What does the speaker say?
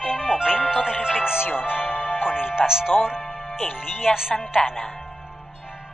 Un momento de reflexión con el pastor Elías Santana.